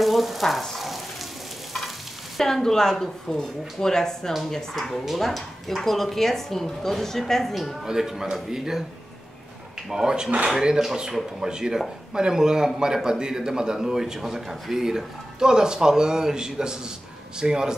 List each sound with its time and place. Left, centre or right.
0.0 s frying: centre
2.3 s speech: centre
7.8 s a man's voice: centre
9.8 s a man's voice: centre